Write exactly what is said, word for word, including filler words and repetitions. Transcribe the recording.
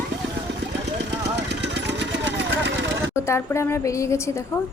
তো তারপরে আমরা বেরিয়ে গেছি দেখো।